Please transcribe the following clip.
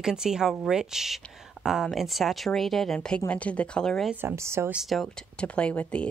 You can see how rich and saturated and pigmented the color is. I'm so stoked to play with these.